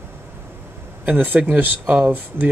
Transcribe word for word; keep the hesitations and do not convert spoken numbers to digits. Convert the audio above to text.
and the thickness of the